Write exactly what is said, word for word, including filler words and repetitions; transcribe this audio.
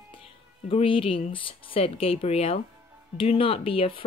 Greetings, said Gabriel. Do not be afraid.